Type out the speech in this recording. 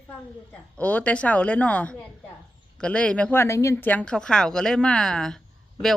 ฟังอยู่จ้ะ โอ้ แต่เช้าเลยเนาะ แม่นจ้ะ ก็เลยแม่พรได้ยินเสียงข่าวๆ ก็เลยมาแ